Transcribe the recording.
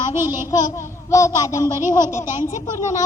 लेखक व कादंबरी होते. त्यांचे पूर्ण नाव.